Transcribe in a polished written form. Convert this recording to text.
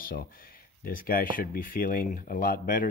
So this guy should be feeling a lot better.